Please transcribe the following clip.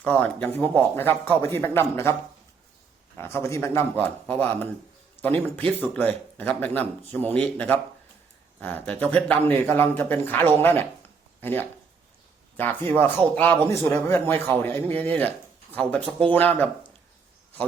ก็อย่างที่ผมบอกนะครับ เข้าไปที่แมกนัมนะครับ เข้าไปที่แมกนัมก่อน เพราะว่ามันตอนนี้มันพีคสุดเลยนะครับแมกนัมชั่วโมงนี้นะครับ แต่เจ้าเพชรดำเนี่ยกำลังจะเป็นขาลงแล้วเนี่ยไอเนี่ย จากที่ว่าเข้าตาผมที่สุดในประเภทมวยเข่าเนี่ยไอ้นี่เนี่ยเข่าแบบสกรูนะแบบ เข่า